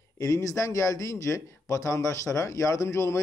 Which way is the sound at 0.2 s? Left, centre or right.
Left.